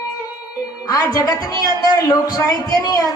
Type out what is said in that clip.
આ જગતની અંદર, લોક સાહિત્યની.